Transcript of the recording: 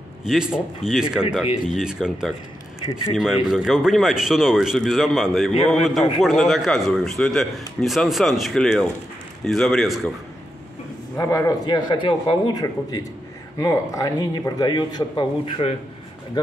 Есть? Оп, есть контакт, есть контакт. Снимаем пленку. А вы понимаете, что новое, что без обмана. И мы вам это упорно доказываем, что это не Сан Саныч клеил из обрезков. Наоборот, я хотел получше купить, но они не продаются получше.